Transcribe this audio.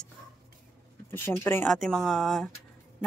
Ito syempre yung ating mga